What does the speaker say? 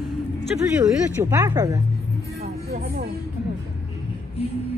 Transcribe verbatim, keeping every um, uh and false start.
这不是有一个酒吧是不是？啊，是还没有，还没有。